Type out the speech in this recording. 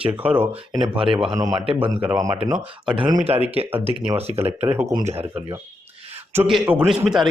છે ખરો, એને ભારે વાહનો માટે બંધ કરવા માટેનો 18મી તારીખે અધિક નિવાસી કલેક્ટરે હુકમ જાહેર કર્યો. જોકે 19મી તારીખ.